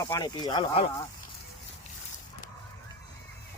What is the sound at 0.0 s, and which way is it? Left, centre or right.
Speech, centre.